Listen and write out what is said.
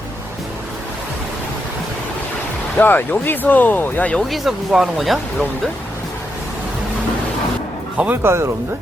야, 여기서 그거 하는 거냐? 여러분들? 가볼까요, 여러분들?